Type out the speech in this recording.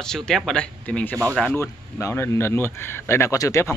Siêu tép vào đây thì mình sẽ báo giá luôn, báo lần luôn. Đây là con siêu tép họng.